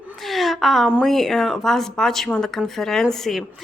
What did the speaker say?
Ми вас бачимо на конференції.